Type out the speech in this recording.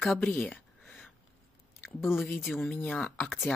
Декабре было видео у меня октябрь.